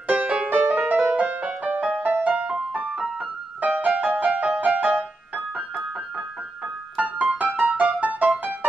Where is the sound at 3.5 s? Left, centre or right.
Right.